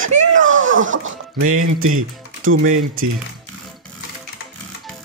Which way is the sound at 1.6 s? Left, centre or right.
Right.